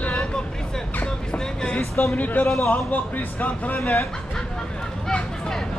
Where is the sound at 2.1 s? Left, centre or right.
Left.